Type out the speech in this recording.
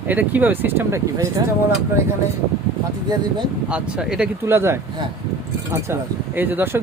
এটা কিভাবে সিস্টেমটা কি ভাই? এটা সিস্টেম হলো আপনার এখানে পাতি দিয়ে দিবেন। আচ্ছা, এটা কি তোলা যায়? হ্যাঁ। আচ্ছা, এই যে দর্শক।